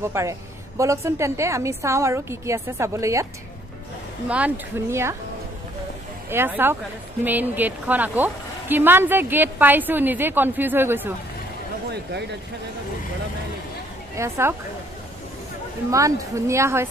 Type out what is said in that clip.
পাৰে। বলকচোন তেন্তে আমি চাওঁ আৰু কি কি আছে চাবলৈ ইয়াত। ইমান ধুনীয়া। এয়া চাওক মেইন গেটখন, আকৌ কিমান যে গেট পাইছো নিজে কনফিউজ হৈ গৈছো। এয়া চাওক ইমান ধুনীয়া হয়।